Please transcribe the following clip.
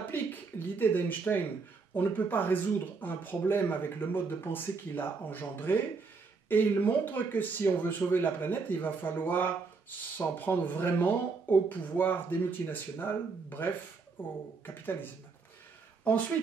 Applique l'idée d'Einstein, on ne peut pas résoudre un problème avec le mode de pensée qu'il a engendré, et il montre que si on veut sauver la planète, il va falloir s'en prendre vraiment au pouvoir des multinationales, bref, au capitalisme. Ensuite,